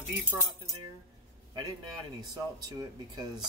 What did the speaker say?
Beef broth in there. I didn't add any salt to it because